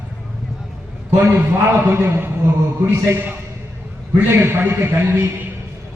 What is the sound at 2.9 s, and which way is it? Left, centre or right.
Speech, right.